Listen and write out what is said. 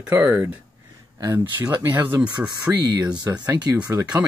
Card. And she let me have them for free as a thank you for the comic.